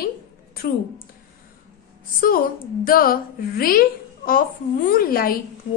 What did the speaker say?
Through. So the ray of moonlight.